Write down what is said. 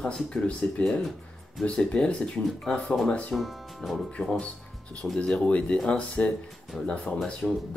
Principe que le CPL. Le CPL, c'est une information. Là, en l'occurrence, ce sont des 0 et des 1, c'est l'information.